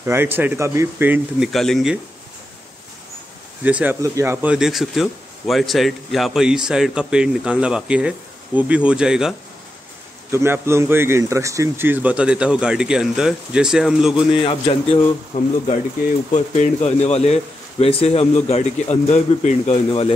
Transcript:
Right side का भी paint निकालेंगे। जैसे आप लोग यहाँ पर देख सकते हो, वाइट साइड, यहाँ पर इस साइड का पेंट निकालना बाकी है, वो भी हो जाएगा। तो मैं आप लोगों को एक इंटरेस्टिंग चीज़ बता देता हूँ गाड़ी के अंदर। जैसे हम लोगों ने, आप जानते हो, हम लोग गाड़ी के ऊपर पेंट करने वाले हैं, वैसे ही हम लोग गाड़ी के अंदर भी पेंट करने वाले हैं।